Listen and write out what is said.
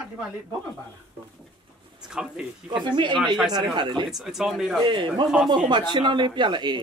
ဒီမှာလေဘောမပါလား။ It's comfy. You can Coffee mate အိမ်နဲ့ try sitting on it. It's all made of အေးမမမဟိုမှာချင်းလောင်းလေးပြလိုက်အေး။